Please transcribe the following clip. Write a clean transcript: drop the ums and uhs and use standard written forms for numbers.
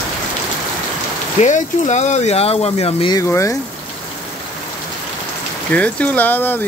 Qué chulada de agua, mi amigo, ¿eh? Qué chulada de